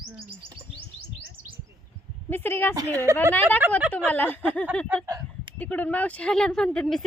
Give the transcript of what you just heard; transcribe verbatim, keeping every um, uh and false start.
मिसरी घासली होय. बरं, नाही दाखवत तुम्हाला. तिकडून मावशी आल्या, म्हणतात मिसरी.